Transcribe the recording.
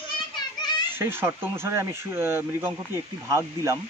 সেই শর্ত অনুসারে আমি মৃগাঙ্ককে একটি ভাগ দিলাম।